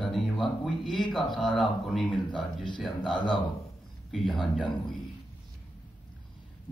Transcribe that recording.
नहीं है, वहाँ कोई एक आसार आपको नहीं मिलता जिससे अंदाज़ा हो कि यहाँ जंग हुई।